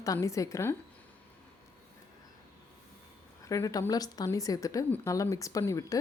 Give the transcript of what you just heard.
தண்ணி சேர்க்குறேன். 2 டம்ளர்ஸ் தண்ணி சேர்த்துட்டு நல்லா மிக்ஸ் பண்ணி விட்டு.